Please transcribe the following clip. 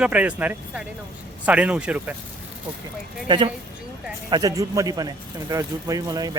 काय प्राईस असणार आहे? 950. 950 रुपये, ओके. पैठणी आहे, जूट आहे. अच्छा, जूटमध्ये पण आहे. तर मित्रांनो, जूटमध्ये मला.